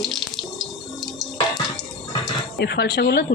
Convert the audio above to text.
এই ফলসাগুলো।